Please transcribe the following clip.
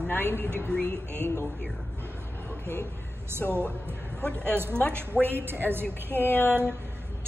90-degree angle here, okay? So put as much weight as you can.